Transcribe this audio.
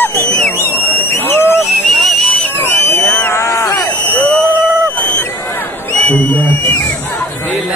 Relax.